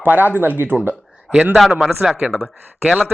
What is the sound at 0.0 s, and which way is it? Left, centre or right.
Speech, right.